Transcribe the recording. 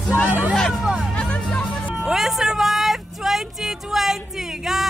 We survived 2020, guys!